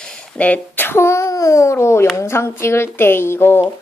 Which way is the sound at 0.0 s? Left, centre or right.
Left.